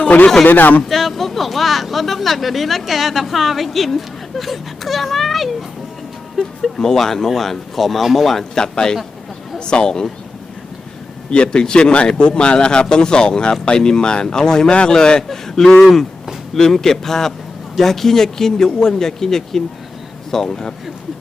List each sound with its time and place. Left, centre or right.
0.0 s a sound: left
0.4 s speech: left
0.9 s speech: centre
6.7 s a man's voice: centre
8.5 s speech: left
11.3 s speech: left
15.3 s speech: centre